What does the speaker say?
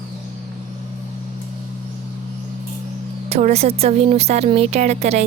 थोडंसं चवीनुसार मीठ ॲड करायचं.